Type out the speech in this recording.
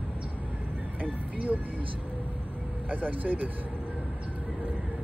And feel these as I say this.